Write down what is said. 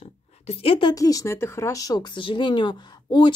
То есть это отлично, это хорошо. К сожалению, очень